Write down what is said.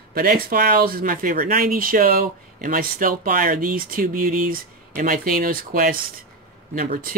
But X-Files is my favorite 90s show, and my stealth buy are these two beauties, and my Thanos Quest number 2.